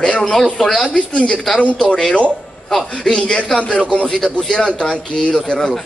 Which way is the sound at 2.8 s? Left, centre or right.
Left.